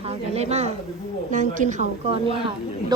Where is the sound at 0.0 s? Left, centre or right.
Right.